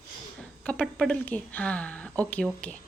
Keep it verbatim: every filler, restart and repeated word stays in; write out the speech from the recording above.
कपाट पडल की. हां, ओके ओके.